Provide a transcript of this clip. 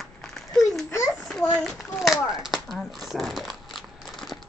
Who's this one for? I'm excited.